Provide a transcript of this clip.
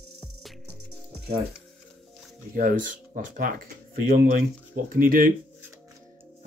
Okay, here goes. Last pack for Youngling. What can he do?